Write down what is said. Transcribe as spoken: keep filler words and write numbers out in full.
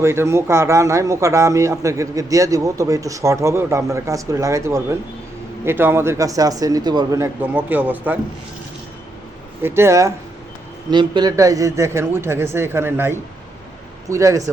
এটার মোকাটা নাই, মোকাটা আমি আপনাকে দিয়ে দিব, তবে একটু শর্ট হবে, ওটা আপনারা কাজ করে লাগাইতে পারবেন। এটা আমাদের কাছে আছে, নিতে পারবেন একদম ওকে অবস্থায়। এটা নেম প্লেটটা এই যে দেখেন উঠা গেছে, এখানে নাই, পুইরা গেছে।